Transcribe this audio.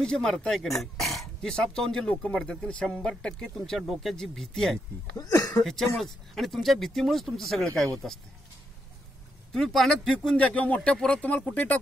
जे मरताय की नाही, जी साप चावून जे लोक मरतात की 100% तुमच्या डोक्यात जी भीती आहे ह्याच्यामुळेच आणि तुमच्या भीतीमुळेच तुमचं सगळं काय होत असतं. तुम्ही पाण्यात फेकून द्या किंवा मोठ्या पुरात तुम्हाला कुठे टाकून.